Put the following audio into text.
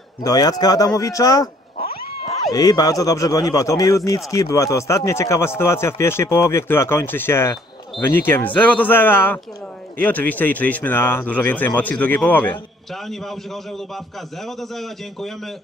Do Jacka Adamowicza. I bardzo dobrze broni Bartłomiej Rudnicki. Była to ostatnia ciekawa sytuacja w pierwszej połowie, która kończy się wynikiem 0-0. I oczywiście liczyliśmy na dużo więcej emocji w drugiej połowie. Czarni Wałbrzych, Orzeł Lubawka 0-0. Dziękujemy.